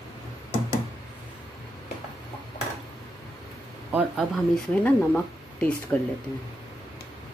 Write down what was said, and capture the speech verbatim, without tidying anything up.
और अब हम इसमें ना नमक टेस्ट कर लेते हैं।